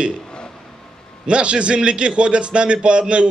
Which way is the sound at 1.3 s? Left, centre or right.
Right.